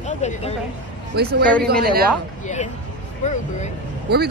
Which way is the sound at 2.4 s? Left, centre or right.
Centre.